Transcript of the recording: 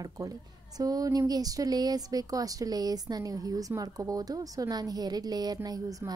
ಮಾಡ್ಕೊಳ್ಳಿ. ಸೊ ನಿಮಗೆ ಎಷ್ಟು ಲೇಯರ್ಸ್ ಬೇಕೋ ಅಷ್ಟು ಲೇಯರ್ಸ್ನ ನೀವು ಯೂಸ್ ಮಾಡ್ಕೋಬೋದು. ಸೊ ನಾನು ಎರಡು ಲೇಯರ್ನ ಯೂಸ್.